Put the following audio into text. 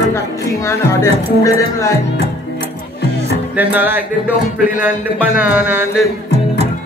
King and all them food that them like. Them not like the dumpling and the banana and the.